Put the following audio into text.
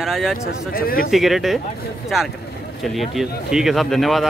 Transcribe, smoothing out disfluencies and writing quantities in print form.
11,626। कितनी कैरेट है? 4 कैरेट। चलिए ठीक है साहब, धन्यवाद।